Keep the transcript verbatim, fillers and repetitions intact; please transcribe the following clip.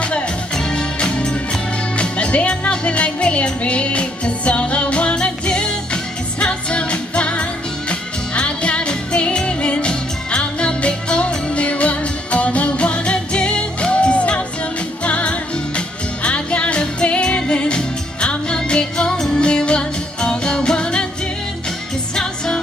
But they are nothing like Billy and me, 'cause all I wanna do is have some fun. I got a feeling I'm not the only one. All I wanna do is have some fun. I got a feeling I'm not the only one. All I wanna do is have some.